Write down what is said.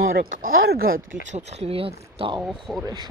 არა, კარგად გიცოცხლია დაოხორე.